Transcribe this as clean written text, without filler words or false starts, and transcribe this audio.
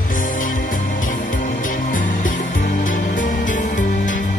(no speech)